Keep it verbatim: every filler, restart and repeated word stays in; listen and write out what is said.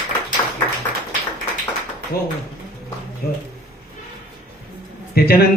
हो हो हो. त्याच्यानंतर.